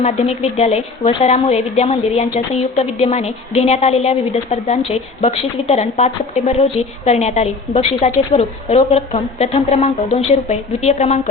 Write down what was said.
माध्यमिक विद्यालय व सरा मोरे विद्यामंदिर यांच्या संयुक्त विद्यमाने घेण्यात आलेल्या विविध स्पर्धांचे बक्षीस वितरण 5 सप्टेंबर रोजी करण्यात आले. बक्षिसाचे स्वरूप: रोख रक्कम प्रथम क्रमांक 200 रुपये, द्वितीय क्रमांक.